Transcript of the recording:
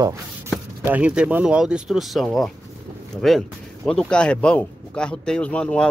Ó, o carrinho tem manual de instrução, ó. Tá vendo? Quando o carro é bom, o carro tem os manual.